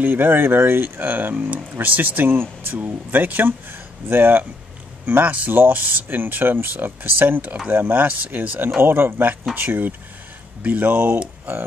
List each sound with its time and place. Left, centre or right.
0.0 s speech: right